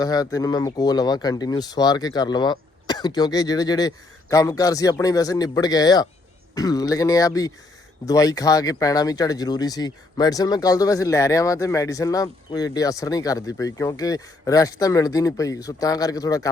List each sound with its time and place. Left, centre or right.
0.0 s speech: centre